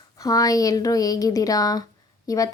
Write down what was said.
Hi ಎಲ್ಲರೂ ಹೇಗಿದ್ದೀರಾ? ಇವತ್ತು.